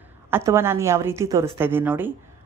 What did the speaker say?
ಅಥವಾ ನಾನು ಯಾವ ರೀತಿ ತೋರಿಸ್ತಾ ಇದ್ದೀನಿ ನೋಡಿ.